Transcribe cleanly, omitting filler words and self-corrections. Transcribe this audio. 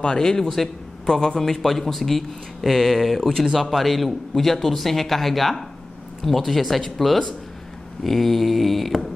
Aparelho. Você provavelmente pode conseguir utilizar o aparelho o dia todo sem recarregar, o Moto G7 Plus. E